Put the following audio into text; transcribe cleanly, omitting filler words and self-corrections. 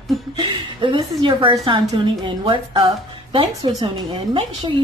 If this is your first time tuning in, what's up? Thanks for tuning in. Make sure you